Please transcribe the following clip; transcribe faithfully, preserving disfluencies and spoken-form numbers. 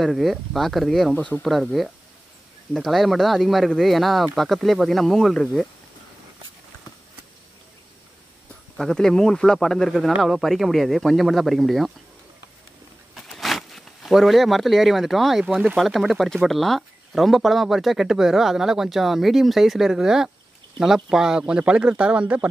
இருக்குது, பார்க்குறதுக்கே ரொம்ப சூப்பராக இருக்குது. இந்த கலாயில் மட்டும் தான் அதிகமாக இருக்குது. ஏன்னா பக்கத்துலேயே பார்த்திங்கன்னா மூங்கல் இருக்குது. பக்கத்துலேயே மூங்கல் ஃபுல்லாக படர்ந்து இருக்கிறதுனால அவ்வளோ பறிக்க முடியாது, கொஞ்சம் மட்டும் தான் பறிக்க முடியும். ஒரு வழியாக மரத்தில் ஏறி வந்துட்டோம். இப்போ வந்து பழத்தை மட்டும் பறித்து போட்டுடலாம். ரொம்ப பழமாக பறித்தா கெட்டு போயிடும். அதனால் கொஞ்சம் மீடியம் சைஸில் இருக்கிறத நல்லா ப கொஞ்சம் பழுக்கிற தரம் வந்து.